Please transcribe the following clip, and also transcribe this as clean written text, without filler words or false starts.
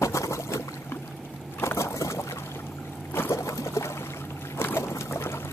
(no speech)